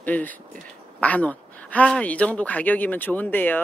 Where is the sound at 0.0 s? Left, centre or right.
Left.